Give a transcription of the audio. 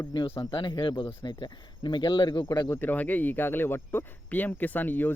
News ಅಂತಾನೆ ಹೇಳ್ಬೋದು ಸ್ನೇಹಿತರೆ. ನಿಮಗೆಲ್ಲರಿಗೂ ಕೂಡ ಗೊತ್ತಿರೋ ಹಾಗೆ ಈಗಾಗಲೇ ಒಟ್ಟು PM Kisan ಯೋಜನೆ.